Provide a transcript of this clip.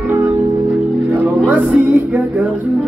Kalau masih gagal juga.